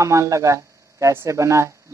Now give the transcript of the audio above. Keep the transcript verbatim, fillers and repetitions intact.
सामान लगा है, कैसे बना है।